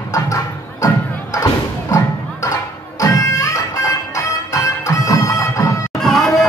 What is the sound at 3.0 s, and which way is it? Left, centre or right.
Music, left.